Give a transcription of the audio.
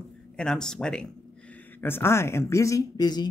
And I'm sweating because I am busy, busy,